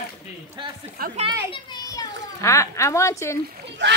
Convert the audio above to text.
Okay. I'm watching.